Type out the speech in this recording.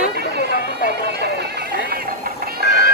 దూరాన్ని పాటించండి.